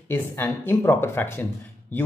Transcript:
is an improper fraction. You